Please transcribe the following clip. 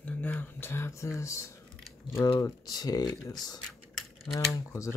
And now tap this, rotate this down, close it.